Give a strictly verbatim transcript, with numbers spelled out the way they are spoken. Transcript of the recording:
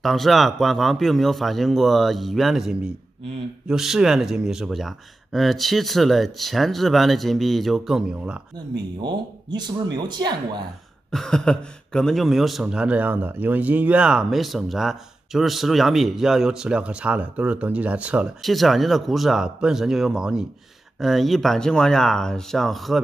当时啊，官方并没有发行过一元的金币，嗯，有十元的金币是不假。嗯，其次呢，千纸版的金币就更没有了。那没有，你是不是没有见过啊？根本就没有生产这样的，因为银元啊没生产，就是四处洋币也要有资料可查的，都是登记在册的。其次啊，你这故事啊本身就有猫腻。嗯，一般情况下，像河。